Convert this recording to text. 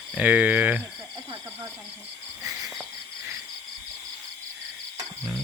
เออ เห็ดใส่ผัดกะเพราใส่เห็ด